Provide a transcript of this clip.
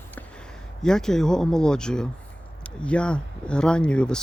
Як я його омолоджую? Я ранньою весною.